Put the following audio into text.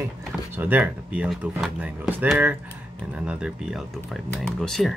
So there, the PL259 goes there, and another PL259 goes here.